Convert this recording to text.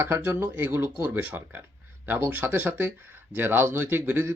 রাখার জন্য এগুলো করবে সরকার। এবং সাথে সাথে যে রাজনৈতিক বিরোধী।